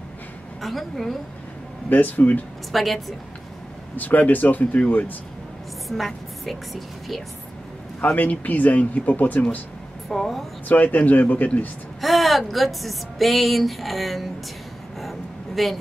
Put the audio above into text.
I don't know. Best food? Spaghetti. Describe yourself in 3 words. Smart, sexy, fierce. How many P's are in hippopotamus? 4. 2 items on your bucket list. Go to Spain and Venice.